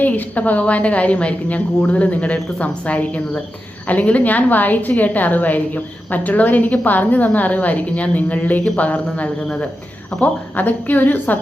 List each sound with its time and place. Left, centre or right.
0.0 s a woman's voice: left
10.6 s a woman's voice: left